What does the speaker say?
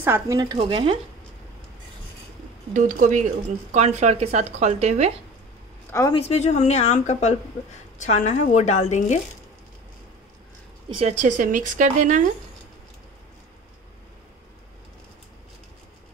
7 minute हो गए हैं दूध को भी कॉर्नफ्लोर के साथ खौलते हुए। अब हम इसमें जो हमने आम का पल्प छाना है वो डाल देंगे। इसे अच्छे से मिक्स कर देना है।